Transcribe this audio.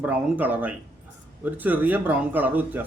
Brown കളറായി, ഒരു ചെറിയ ബ്രൗൺ കളർ വ്യത്യാസം.